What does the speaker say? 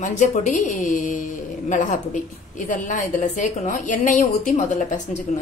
மஞ்சள் பொடி, மிளகாய் பொடி இதெல்லாம் இதில் சேர்க்கணும். எண்ணெயும் ஊற்றி முதல்ல பிசைஞ்சுக்கணும்.